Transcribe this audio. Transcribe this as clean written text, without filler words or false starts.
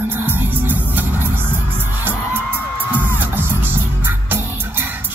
Eyes. I'm a sexy. I shake, shake my thing.